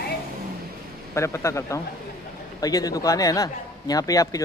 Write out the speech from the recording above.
पहले पता करता हूँ। और ये जो दुकानें हैं ना यहाँ पे आपकी।